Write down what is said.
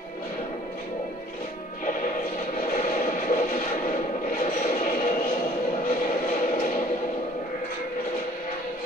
(no speech)